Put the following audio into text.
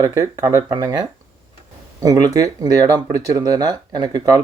Contact பண்ணுங்கள். உங்களுக்கு இந்த இடம் பிடிச்சிருந்ததுன்னா எனக்கு கால்.